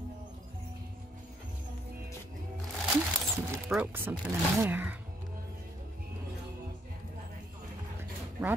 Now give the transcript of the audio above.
Somebody broke something in there.